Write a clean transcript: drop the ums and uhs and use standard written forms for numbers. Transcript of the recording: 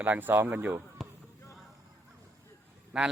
ำลังซ้อมกันอยู่ นาน